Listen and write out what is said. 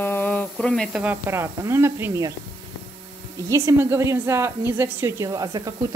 кроме этого аппарата. Ну, например, если мы говорим не за все тело, а за какую-то